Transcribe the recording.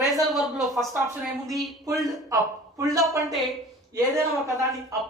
Phrasal verb లో first option ఏముంది? Pulled up. Pulled up అంటే ఏదైనా ఒక దాన్ని అప్.